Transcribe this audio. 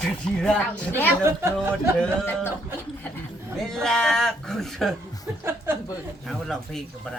ที่รัก ฉันจะลงโทษเธอ เวลาของเธอ เอาร้องเพลงก็บ่ได้